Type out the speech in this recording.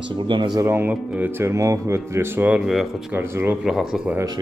Burada nəzərə alınıb, termo və dresuar və yaxud qarderob rahatlıqla hər şey.